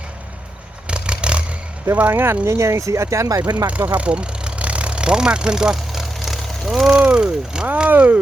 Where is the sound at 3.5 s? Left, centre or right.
Right; by 6.1 s centre.